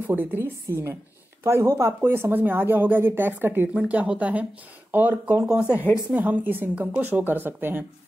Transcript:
43C में। तो I hope आपको ये समझ में आ गया होगा कि टैक्स का ट्रीटमेंट क्या होता है और कौन कौन से हेड्स में हम इस इनकम को शो कर सकते हैं।